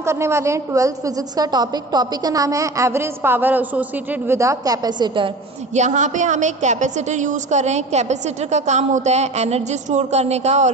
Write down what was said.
करने वाले हैं 12th physics का टॉपिक। टॉपिक का नाम है average power associated with a capacitor. यहाँ पे हम एक कैपेसिटर यूज़ कर रहे हैं। कैपेसिटर का काम होता है एनर्जी स्टोर करने का और।